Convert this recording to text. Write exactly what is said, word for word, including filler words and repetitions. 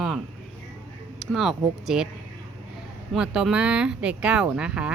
อง มาออกหกเจ็ด งวดต่อมาได้เก้านะคะ